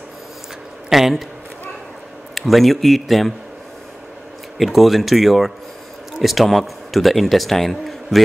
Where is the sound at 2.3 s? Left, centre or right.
Centre.